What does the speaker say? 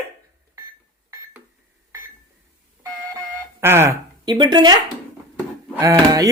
இப்போ விட்டுருங்க.